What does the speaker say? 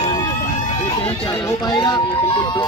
देखते हैं क्या हो पाएगा। बिल्कुल।